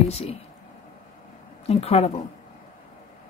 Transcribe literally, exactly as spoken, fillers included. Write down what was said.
Incredible.